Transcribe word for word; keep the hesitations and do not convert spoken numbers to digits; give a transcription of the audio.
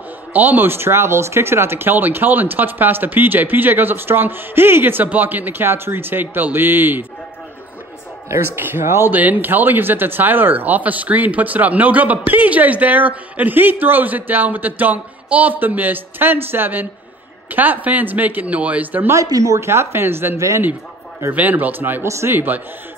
Almost travels, kicks it out to Keldon. Keldon touch pass to P J. P J goes up strong. He gets a bucket, and the Cats retake the lead. There's Keldon. Keldon gives it to Tyler. Off a screen, puts it up. No good, but P J's there, and he throws it down with the dunk off the miss. ten seven. Cat fans making noise. There might be more Cat fans than Vandy or Vanderbilt tonight. We'll see, but